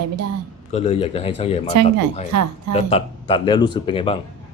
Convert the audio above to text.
ไม่ได้ ก็เลยอยากจะให้ช่างใหญ่มา ช่างใหญ่ ตัดผมให้ ค่ะใช่ แล้วตัดแล้วรู้สึกเป็นไงบ้าง?